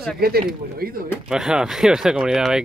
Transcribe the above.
Sí que tenéis buen oído, ¿eh? Bueno, amigos de Comunidad.